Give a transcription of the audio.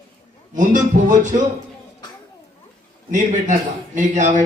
ముందుకు పోవచ్చు. నేను పెట్టినట్ల మీకు 50.